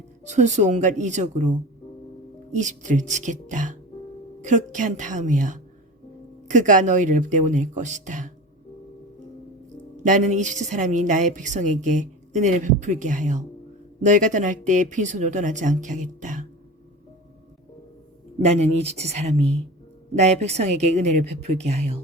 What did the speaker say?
손수 온갖 이적으로 이집트를 치겠다. 그렇게 한 다음에야 그가 너희를 내보낼 것이다. 나는 이집트 사람이 나의 백성에게 은혜를 베풀게 하여 너희가 떠날 때에 빈손으로 떠나지 않게 하겠다. 나는 이집트 사람이 나의 백성에게 은혜를 베풀게 하여.